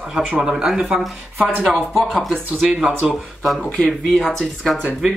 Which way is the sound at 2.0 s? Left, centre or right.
Centre.